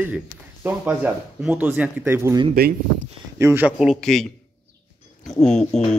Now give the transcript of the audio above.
Então, rapaziada, o motorzinho aqui tá evoluindo bem. Eu já coloquei o